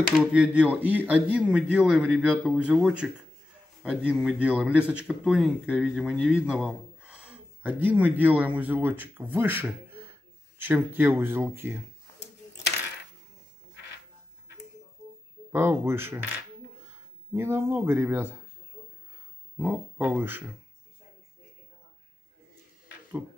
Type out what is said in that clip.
Это вот я делал. И один мы делаем, ребята, узелочек. Один мы делаем. Лесочка тоненькая, видимо, не видно вам. Один мы делаем узелочек выше, чем те узелки. Повыше. Не намного, ребят, но повыше. Тут.